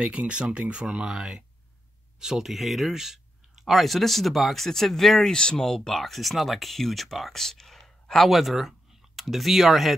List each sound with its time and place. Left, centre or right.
0.0 s speech: right; by 3.8 s centre
3.8 s speech: centre
5.3 s speech: left; by 7.4 s centre
7.4 s a sound: centre
8.3 s speech: centre